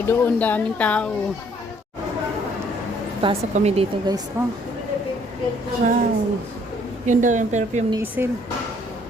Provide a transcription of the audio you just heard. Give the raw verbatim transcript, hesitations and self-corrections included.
Doon daming tao. Pasok kami dito, guys. Oh. Wow. Yun daw yung perfume ni Isil.